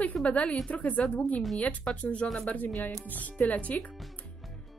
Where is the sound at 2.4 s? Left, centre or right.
Left.